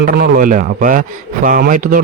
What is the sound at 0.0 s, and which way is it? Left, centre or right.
Speech, right.